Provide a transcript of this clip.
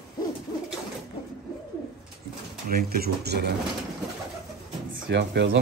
Renk de çok güzel ha. Siyah beyaz.